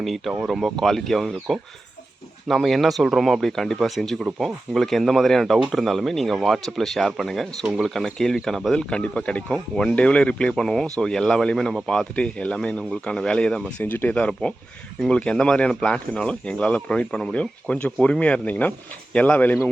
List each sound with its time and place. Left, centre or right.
0.0 s speech: centre
8.8 s a man's voice: centre
13.7 s a man's voice: left